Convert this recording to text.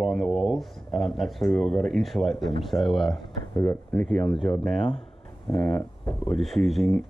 On the walls, actually we've got to insulate them, so we've got Nikki on the job now. We're just using